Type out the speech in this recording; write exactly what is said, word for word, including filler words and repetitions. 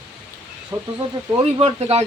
ছোট ছোট টরি পড়তে গাছ।